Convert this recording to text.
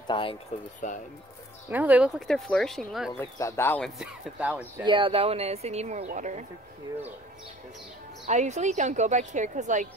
Dying because of the sun. No, they look like they're flourishing. Look. Well, like that one's dead. Yeah, that one is. They need more water. These are cute. I usually don't go back here because like